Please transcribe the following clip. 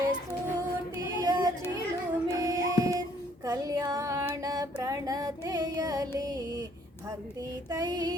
ಸ್ಫೂರ್ತಿಯ ಚಿಲುಮೆ, ಕಲ್ಯಾಣ ಪ್ರಣತೆಯಲಿ ಭಕ್ತಿ.